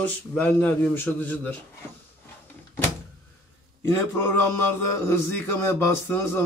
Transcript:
Venler yumuşatıcıdır. Yine programlarda hızlı yıkamaya bastığınız zaman